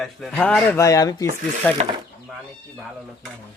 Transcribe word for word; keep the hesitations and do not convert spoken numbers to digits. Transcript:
আরে ভাই, আমি পিস পিস থাকি। মানে কি ভালো লোক না।